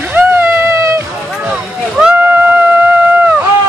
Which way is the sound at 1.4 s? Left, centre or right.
Centre.